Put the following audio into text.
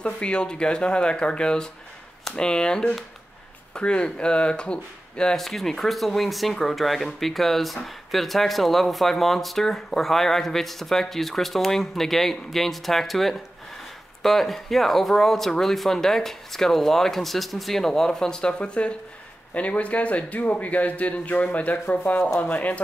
The field, you guys know how that card goes. And excuse me, Crystal Wing Synchro Dragon, because if it attacks in a level 5 monster or higher, activates its effect, use Crystal Wing, negate, gains attack to it. But yeah, overall it's a really fun deck. It's got a lot of consistency and a lot of fun stuff with it. Anyways, guys, I do hope you guys did enjoy my deck profile on my anti.